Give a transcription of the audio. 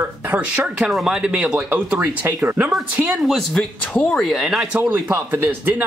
Her shirt kind of reminded me of like 03 Taker. Number 10 was Victoria, and I totally popped for this. Did